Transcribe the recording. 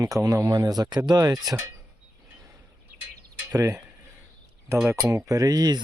Вона в мене закидається при далекому переїзді.